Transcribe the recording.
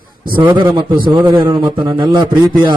ಸಹೋದರ ಮತ್ತು ಸಹೋದರಿಯರನ್ನು ಮತ್ತು ನನ್ನೆಲ್ಲ ಪ್ರೀತಿಯ.